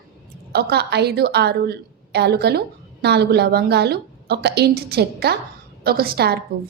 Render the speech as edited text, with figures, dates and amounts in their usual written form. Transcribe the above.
ఒక 5-6 యాలకులు, 4 లవంగాలు, 1 ఇంచు చెక్క, ఒక స్టార్ పువ్వు.